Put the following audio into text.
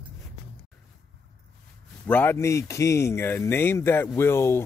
Rodney King, a name that will